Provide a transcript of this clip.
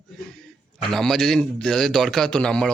আর number যদি যাদের দরকার তো নাম্বার।